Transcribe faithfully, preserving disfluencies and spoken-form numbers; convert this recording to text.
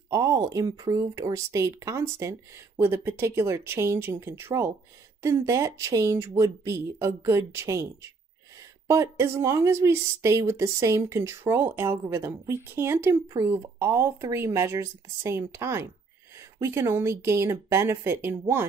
all improved or stayed constant with a particular change in control, then that change would be a good change. But as long as we stay with the same control algorithm, we can't improve all three measures at the same time. We can only gain a benefit in one.